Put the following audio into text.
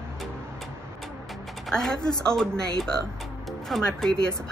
I have this old neighbor from my previous